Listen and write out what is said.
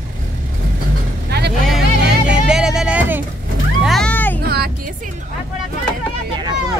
Bien, bien, bien, dele, dele, dele. ¡Ay! No, aquí sí no.